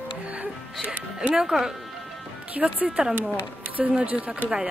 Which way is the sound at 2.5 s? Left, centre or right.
Right.